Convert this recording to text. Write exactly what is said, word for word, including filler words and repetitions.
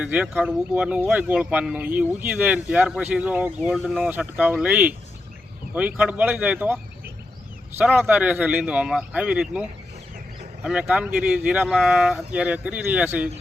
જે ખડ ઉગવાનું હોય ગોળ પાનનું એ ઉગી જાય ને ત્યાર પછી જો ગોલ્ડનો છંટકાવ લઈ તો એ ખડ બળી જાય તો સરળતા રહેશે લીંદવામાં. આવી રીતનું અમે કામગીરી જીરામાં અત્યારે કરી રહ્યા છીએ.